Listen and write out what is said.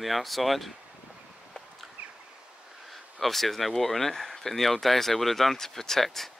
The outside. Obviously there's no water in it, but in the old days they would have done to protect.